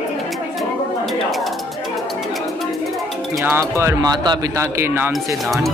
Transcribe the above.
यहाँ पर माता पिता के नाम से दान।